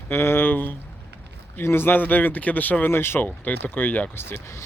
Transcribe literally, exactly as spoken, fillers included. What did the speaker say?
Е- і не знаєте, де він таке дешеве знайшов, той такої якості.